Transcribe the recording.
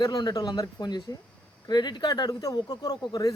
దగ్గరలో ఉండేటోళ్ళందరికీ ఫోన్ చేసి credit card అడిగితే ఒక్కొక్కరు ఒక్కొక్క రీజన్.